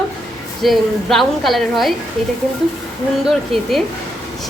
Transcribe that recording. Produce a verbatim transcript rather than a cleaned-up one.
যে ব্রাউন কালারের হয়, এটা কিন্তু সুন্দর খেতে।